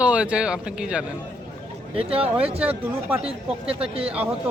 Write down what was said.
হয়েছে, আপনি কি জানেন? এটা হয়েছে দুনো পার্টির পক্ষে থেকে আহত।